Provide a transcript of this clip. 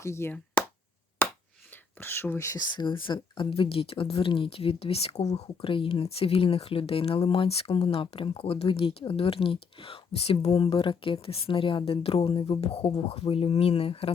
Є. Прошу вищі сили, одведіть, одверніть від військових України, цивільних людей на Лиманському напрямку. Одведіть, одверніть усі бомби, ракети, снаряди, дрони, вибухову хвилю, міни, гранати.